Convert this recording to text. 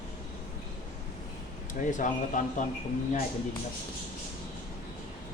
ครั้งที่สองก็ตอนผมย้ายเป็นดินครับ